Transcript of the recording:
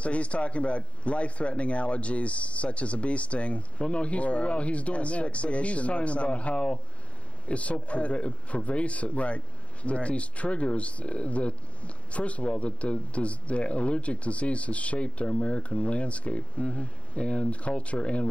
So he's talking about life-threatening allergies such as a bee sting. Well, no, he's doing that, but he's talking about how it's so pervasive. Right. That these triggers, that first of all, that the allergic disease has shaped our American landscape and culture and